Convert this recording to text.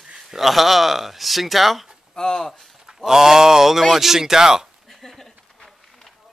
Ah, Tsingtao? Oh. Oh, only one Tsingtao.